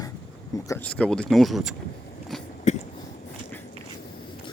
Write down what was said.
Мукачівська водить на Ужгородську.